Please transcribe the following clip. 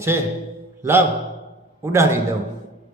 છે, લાવ ઉડાડી દઉં.